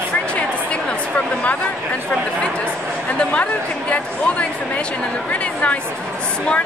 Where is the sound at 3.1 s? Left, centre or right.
Left.